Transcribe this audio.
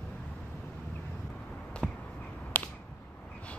(no speech)